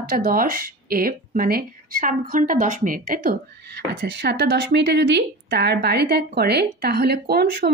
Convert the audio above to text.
7টা 10 এ, মানে 7 ঘন্টা 10 মিনিট, তাই তো? আচ্ছা, 7টা 10 মিনিটে যদি তার বাড়ি ত্যাগ করে তাহলে কোন সময়?